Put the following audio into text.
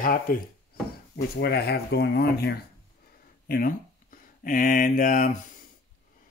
Happy with what I have going on here, you know, and.